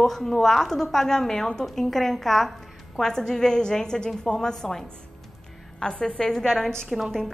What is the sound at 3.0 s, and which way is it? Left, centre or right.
A woman's voice, centre.